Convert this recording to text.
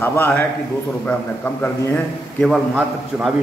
दिखावा है कि 200 रुपये हमने कम कर दिए हैं, केवल मात्र चुनावी।